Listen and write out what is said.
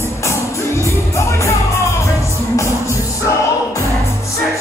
So.